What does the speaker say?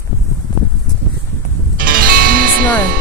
Не знаю.